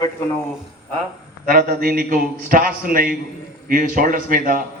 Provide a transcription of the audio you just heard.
పెట్టుకున్నావు, తర్వాత దీనికి స్టార్స్ ఉన్నాయి ఈ షోల్డర్స్ మీద.